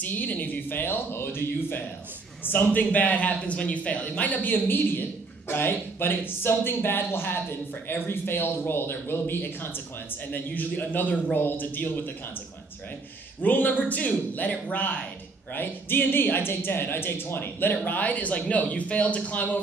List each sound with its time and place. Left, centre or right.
0.0 s a man's voice: left
13.4 s a man's voice: left